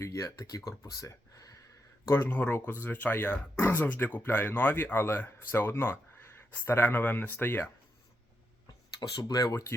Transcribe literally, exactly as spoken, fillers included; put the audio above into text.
Є такі корпуси. Кожного року зазвичай я завжди купляю нові, але все одно старе новим не стає. Особливо ті.